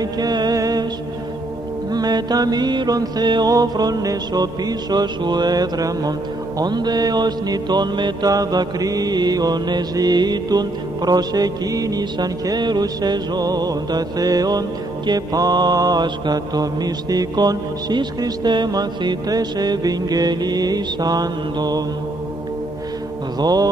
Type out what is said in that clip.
Γυναίκες, με τα μήλων θεόφρονες ο πίσω σου έδραμον, ον δε ως νητών μετά δακρύων εζήτουν, προσεκίνησαν χαίρουσες ζώντα Θεόν και Πάσχα το μυστικόν, σεις Χριστέ μαθητές ευηγγελίσαντον.